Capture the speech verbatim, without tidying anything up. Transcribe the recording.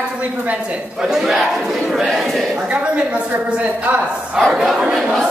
Actively prevent it. But to actively prevent it. Our government must represent us. Our government must.